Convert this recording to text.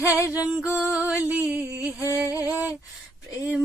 है, रंगोली है, प्रेम।